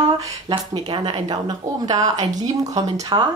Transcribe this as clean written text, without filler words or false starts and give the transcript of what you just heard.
Lasst mir gerne einen Daumen nach oben da, einen lieben Kommentar.